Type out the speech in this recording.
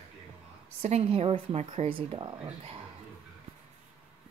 Sitting here with my crazy dog.